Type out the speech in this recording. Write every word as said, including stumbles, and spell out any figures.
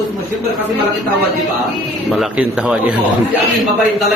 Mo, siyempre kasi malaki tawad, di ba? Malaking tawad yan. Oo, si Amin, mabait talaga.